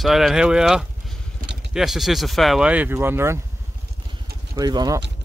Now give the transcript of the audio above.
So then here we are. Yes, this is a fairway, if you're wondering. Believe it or not.